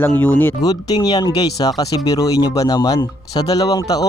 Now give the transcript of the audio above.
Unit. Good thing yan guys ha, kasi biruin nyo ba naman. Sa 2 taon,